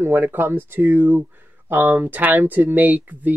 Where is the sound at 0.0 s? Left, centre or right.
Right.